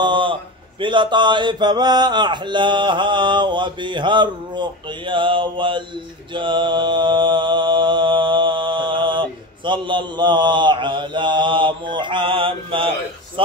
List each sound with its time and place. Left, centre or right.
0.0 s mantra: centre